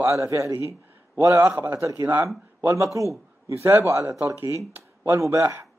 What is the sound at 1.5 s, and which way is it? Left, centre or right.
Speech, right.